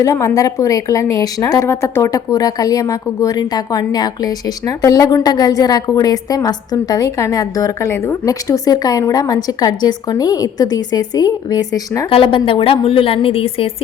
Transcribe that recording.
ఇందులో మందారపు రేకులన్నీ వేసిన. తర్వాత తోటకూర, కళ్యామాకు, గోరింటాకు అన్ని ఆకులు వేసేసిన. తెల్లగుంట గల్జరాకు కూడా వేస్తే మస్తు ఉంటది, కానీ అది దొరకలేదు. నెక్స్ట్ ఉసిరికాయను కూడా మంచిగా కట్ చేసుకొని ఇత్తు తీసేసి వేసేసిన. కలబంద కూడా ముళ్ళులన్నీ తీసేసి